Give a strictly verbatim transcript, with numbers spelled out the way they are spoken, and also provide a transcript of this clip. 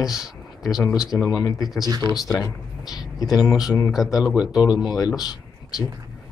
Que son los que normalmente casi todos traen. Aquí tenemos un catálogo de todos los modelos, ¿sí?